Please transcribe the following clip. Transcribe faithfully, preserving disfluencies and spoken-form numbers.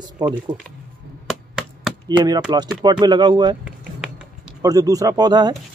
इस पौधे को। ये मेरा प्लास्टिक पॉट में लगा हुआ है और जो दूसरा पौधा है।